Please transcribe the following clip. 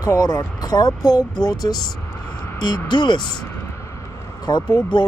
Called a Carpobrotus edulis.